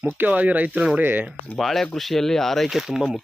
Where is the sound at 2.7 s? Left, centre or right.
Centre.